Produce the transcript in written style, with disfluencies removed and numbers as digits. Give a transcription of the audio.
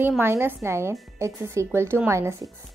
3 minus 9, x is equal to minus 6.